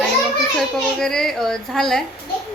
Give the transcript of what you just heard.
आणि मग तो स्वयंपाक वगैरे झालाय.